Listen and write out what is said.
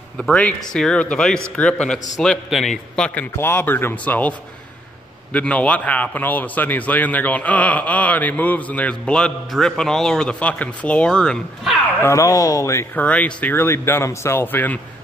The brakes here with the vice grip, and it slipped and he fucking clobbered himself. Didn't know what happened. All of a sudden he's laying there going, and he moves and there's blood dripping all over the fucking floor. And holy Christ, he really done himself in.